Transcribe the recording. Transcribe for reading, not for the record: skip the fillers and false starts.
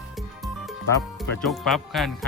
ปรับกระจกปรับคาน